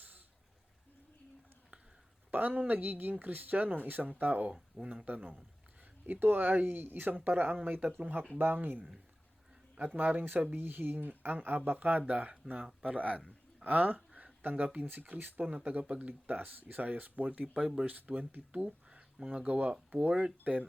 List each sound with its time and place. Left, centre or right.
2.3 s speech: right
6.1 s speech: right
9.7 s speech: right
12.5 s speech: right
13.7 s speech: right
14.5 s speech: right
14.8 s speech: right
15.4 s speech: right
17.8 s speech: right
18.5 s a sound: right
19.3 s speech: right